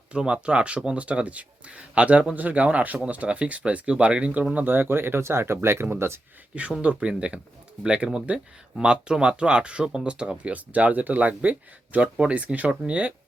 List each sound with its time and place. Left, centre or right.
0.1 s speech: right
4.6 s speech: right
6.5 s speech: centre